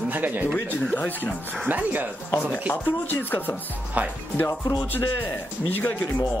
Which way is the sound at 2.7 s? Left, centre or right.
Left.